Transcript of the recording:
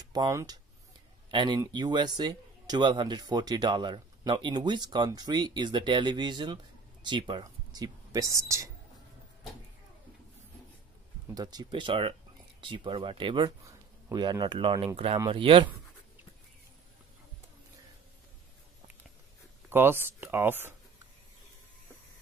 Pound and in USA $1240. Now in which country is the television cheaper? Cheapest. The cheapest or cheaper, whatever. We are not learning grammar here. Cost of